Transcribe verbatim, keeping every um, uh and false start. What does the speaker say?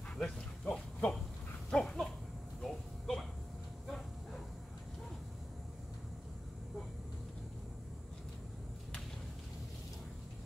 Listen, go, go, go, no, go, go back. Go. Go.